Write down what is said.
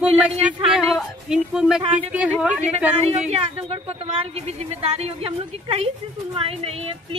इनको मैं किसके हवाले करूंगी? आजमगढ़ कोतवाल की भी जिम्मेदारी होगी। हम लोग की कहीं से सुनवाई नहीं है।